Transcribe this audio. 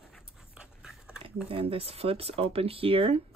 And then this flips open here.